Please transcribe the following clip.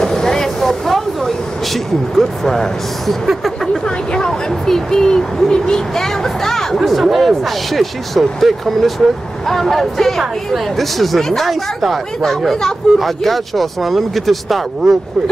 That ass gonna close on you. She eating good fries. You trying to get home MTV? Booty meat down? What's up? Ooh, whoa, shit, she's so thick coming this way. This is a nice thought right here. I got y'all, son. Let me get this thought real quick.